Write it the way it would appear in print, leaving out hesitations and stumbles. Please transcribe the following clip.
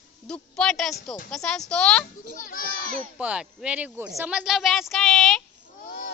दुप्पट असतो. कसा असतो? दुप्पट. Very good. समजलं व्यास काय आहे?